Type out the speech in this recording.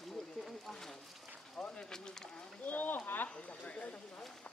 អូហា។